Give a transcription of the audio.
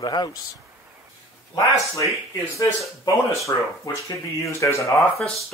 The house. Lastly is this bonus room, which could be used as an office,